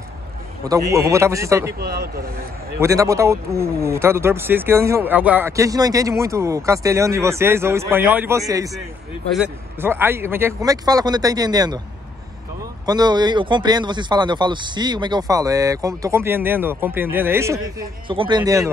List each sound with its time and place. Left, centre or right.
0.7 s speech: centre
1.8 s speech: right
2.8 s speech: centre
12.8 s speech: centre